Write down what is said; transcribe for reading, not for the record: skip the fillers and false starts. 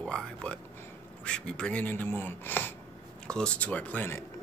Why, but we should be bringing in the moon closer to our planet.